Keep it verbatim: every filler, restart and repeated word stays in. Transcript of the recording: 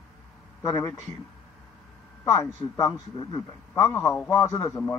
在那边停。但是当时的日本刚好发生了什么？